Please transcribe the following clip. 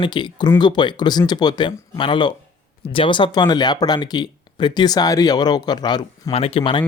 కృంగిపోయి కృషించిపోతే మనలో జవసత్వాన్ని లేపడానికి ప్రతిసారి ఎవరో ఒకరు రారు. మనకి మనం.